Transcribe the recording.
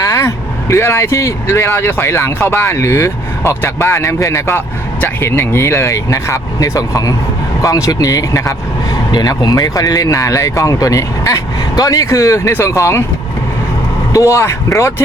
หรืออะไรที่เวลาจะถอยหลังเข้าบ้านหรือออกจากบ้านนะเพื่อนนะก็จะเห็นอย่างนี้เลยนะครับ ในส่วนของกล้องชุดนี้นะครับ เดี๋ยวนะผมไม่ค่อยได้เล่นนานแล้วไอ้กล้องตัวนี้อ่ะก็นี่คือในส่วนของ ตัวรถที่